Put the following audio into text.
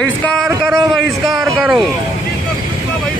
बहिष्कार करो, बहिष्कार करो।